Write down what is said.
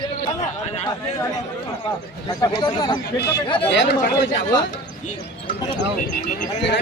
ఏమి పట్టుకొచ్చినావు?